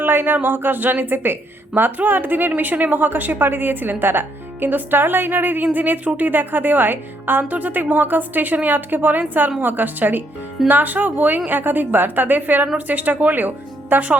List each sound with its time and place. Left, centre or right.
0.0 s a sound: right
0.3 s a woman's voice: right
7.4 s a woman's voice: right
13.9 s a woman's voice: right